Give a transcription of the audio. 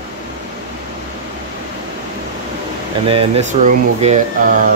And then this room will get